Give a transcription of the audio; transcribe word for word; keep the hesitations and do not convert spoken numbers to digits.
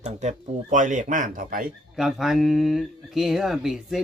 ตั้งแต่ปู่ปล่อยเลขมาเท่าไป กับพันขี่เรือไปเซ